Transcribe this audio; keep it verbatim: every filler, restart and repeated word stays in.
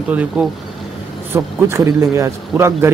तो देखो सब कुछ खरीद लेंगे आज पूरा गरीब।